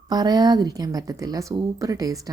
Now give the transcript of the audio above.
പറയാതിരിക്കാൻ പറ്റത്തില്ല, സൂപ്പർ ടേസ്റ്റാണ്.